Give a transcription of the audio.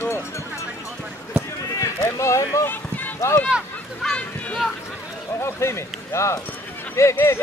Hämmer, Hämmer, raus! Auch Krimi. Ja. Geh, geh, geh.